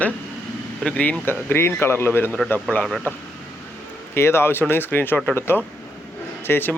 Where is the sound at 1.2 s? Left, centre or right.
Left.